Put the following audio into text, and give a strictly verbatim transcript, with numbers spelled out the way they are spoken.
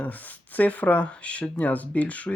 Цифра щодня збільшується.